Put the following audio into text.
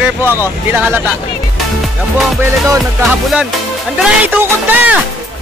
Po ako, di lang halata. Yan po ang peloton, nagkahabulan. Andre, tukod na!